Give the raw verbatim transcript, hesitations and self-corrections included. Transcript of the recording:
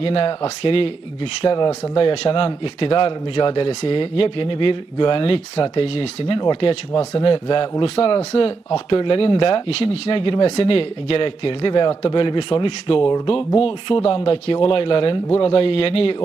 Yine askeri güçler arasında yaşanan iktidar mücadelesi yepyeni bir güvenlik stratejisinin ortaya çıkmasını ve uluslararası aktörlerin de işin içine girmesini gerektirdi veyahut da böyle bir sonuç doğurdu. Bu Sudan'daki olayların burada yeni